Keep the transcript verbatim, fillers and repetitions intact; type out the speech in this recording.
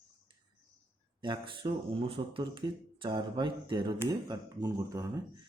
একশো উনসত্তরকে চার বাই তেরো দিয়ে কাট- গুণ করতে হবে।